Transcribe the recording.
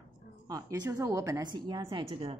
哦，也就是说我本来是压在这个。